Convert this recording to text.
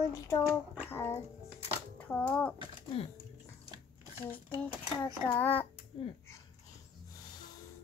더 응. 지게차가. 응.